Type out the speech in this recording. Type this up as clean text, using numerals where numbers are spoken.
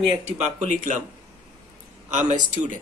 আমি একটি বাক্য লিখলাম, I am a student.